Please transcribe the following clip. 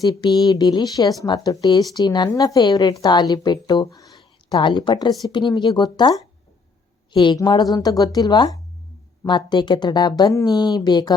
Recipe delicious ಮತ್ತು tasty, ನನ್ನ favourite ತಾಲಿಪೆಟ್ಟು. ತಾಲಿಪಟ್ಟು recipe ನಿಮಗೆ ಗೊತ್ತಾ? ಹೇಗೆ ಮಾಡೋದು ಅಂತ ಗೊತ್ತಿಲ್ವಾ? ಮತ್ತೇಕೆ ತಡ, ಬನ್ನಿ ಬೇಕಾ.